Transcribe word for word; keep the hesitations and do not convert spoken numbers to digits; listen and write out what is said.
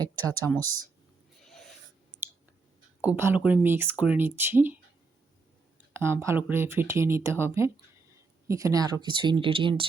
এক চা চামচ। খুব ভালো করে মিক্স করে নিচ্ছি, ভালো করে ফেটিয়ে নিতে হবে। এখানে আরও কিছু ইনগ্রেডিয়েন্ট।